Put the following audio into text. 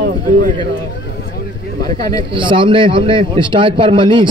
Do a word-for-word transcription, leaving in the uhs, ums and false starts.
सामने स्ट्राइक पर मनीष।